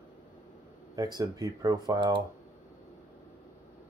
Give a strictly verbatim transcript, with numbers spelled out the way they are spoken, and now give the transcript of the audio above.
X M P profile.